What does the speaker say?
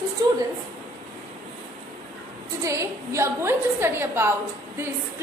So students, today we are going to study about this.